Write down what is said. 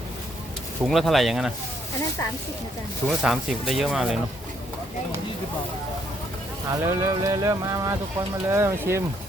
ถุงละเท่าไหร่อย่างนั้นนะ อันนั้น30นะจ๊ะ ถุงละ30ได้เยอะมากเลยเนาะ เร็วเร็วเร็วเร็วมามาทุกคนมาเลยมาชิม